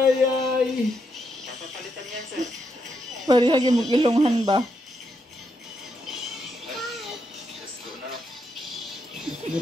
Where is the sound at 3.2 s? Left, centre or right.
Centre.